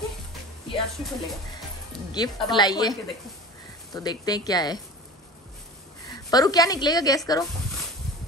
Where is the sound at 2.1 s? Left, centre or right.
Centre.